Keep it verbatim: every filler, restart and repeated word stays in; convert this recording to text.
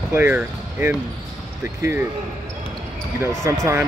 Player in the kid. You know, sometimes.